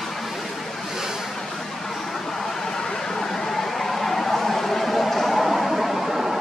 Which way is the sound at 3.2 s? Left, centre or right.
Centre.